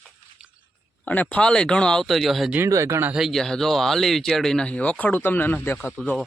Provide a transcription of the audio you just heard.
અને ફાલે ઘણો આવતો રહ્યો છે, ઝીંડવાય ઘણા થઈ ગયા છે. જો હાલી ચેડી નહીં, વખડું તમને નથી દેખાતું. જોવો.